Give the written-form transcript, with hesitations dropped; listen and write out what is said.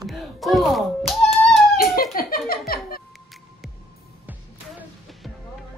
Ball.